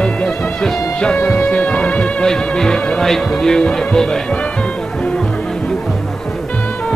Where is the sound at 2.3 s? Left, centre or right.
Centre.